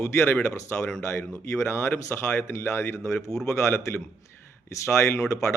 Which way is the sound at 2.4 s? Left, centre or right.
Left.